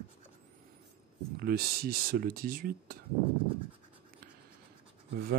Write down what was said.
Le 6, le 18.